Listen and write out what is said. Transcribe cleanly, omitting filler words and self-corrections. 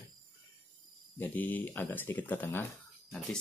Jadi agak sedikit ke tengah. Nanti.